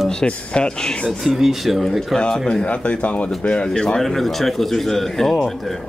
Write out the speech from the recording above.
Say patch. That TV show, the cartoon. I thought you were talking about the bear. Yeah, right under the checklist, there's a hint right there.